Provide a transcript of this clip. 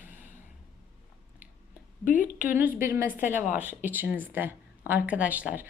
Büyüttüğünüz bir mesele var içinizde arkadaşlar.